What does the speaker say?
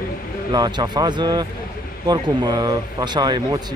La acea fază. Oricum, așa emoții.